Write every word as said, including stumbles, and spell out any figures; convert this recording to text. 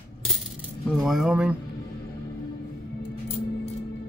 Another Wyoming.